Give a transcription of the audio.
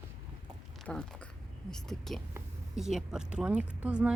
Так, ось такі є партронік, хто знає.